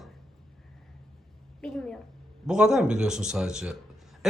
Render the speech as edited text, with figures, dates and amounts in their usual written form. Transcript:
Bilmiyorum. Bu kadar mı biliyorsun sadece?